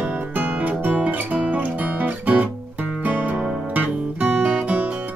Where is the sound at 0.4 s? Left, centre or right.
Right.